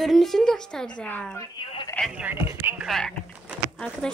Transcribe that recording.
Görünüşünü göstereceğim. Arkadaşlar.